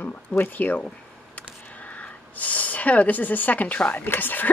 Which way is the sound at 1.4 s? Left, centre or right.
Left.